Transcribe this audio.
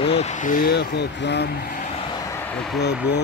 Вот приехал к нам такой.